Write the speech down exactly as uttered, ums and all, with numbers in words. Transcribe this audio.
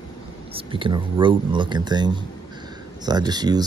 Speaking of rodent looking thing, so I just use